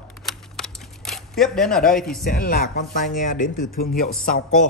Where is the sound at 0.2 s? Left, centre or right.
Centre.